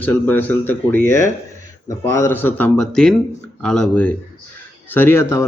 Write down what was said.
செலுத்தக்கூடிய இந்த பாதரச தம்பத்தின் அளவு. சரியா தவறு?